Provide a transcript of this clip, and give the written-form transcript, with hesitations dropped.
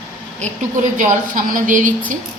একটু করে জল সামান্য দিয়ে দিচ্ছি।